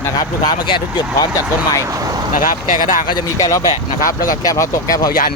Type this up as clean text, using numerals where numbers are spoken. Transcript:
นะครับลูกค้ามาแก้ทุกจุดพร้อมจัดคนใหม่นะครับแก้กระด้างก็จะมีแก้ล้อแบะนะครับแล้วก็แก้เพลาตกแก้เพลายัน